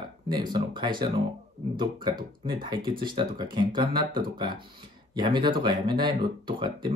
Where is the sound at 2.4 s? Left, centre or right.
Centre.